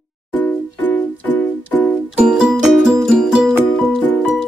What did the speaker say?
(no speech)